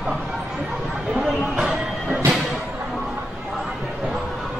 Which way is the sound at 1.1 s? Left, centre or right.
Centre.